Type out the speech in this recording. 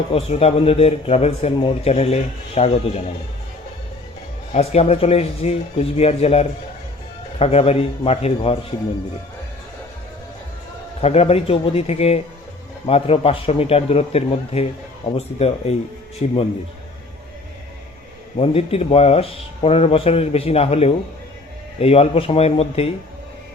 ও শ্রোতা বন্ধুদের travels and more চ্যানেলে স্বাগত জানাই। আজকে আমরা চলে এসেছি কুচবিহার জেলার খাগড়াবাড়ি মাঠের ঘর শিব মন্দিরে। খাগড়াবাড়ি চৌপতি থেকে মাত্র 500 মিটার দূরত্বের মধ্যে অবস্থিত এই শিব মন্দির। মন্দিরটির বয়স 15 বছরের বেশি না হলেও এই অল্প সময়ের মধ্যেই।